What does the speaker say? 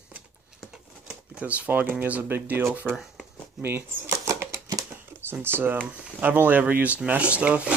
Because fogging is a big deal for me, since I've only ever used mesh stuff.